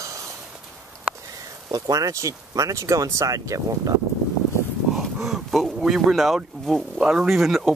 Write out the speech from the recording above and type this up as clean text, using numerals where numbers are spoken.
Look, why don't you go inside and get warmed up? But we were now, I don't even know.